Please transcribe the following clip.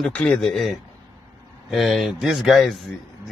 To clear the air. These guys.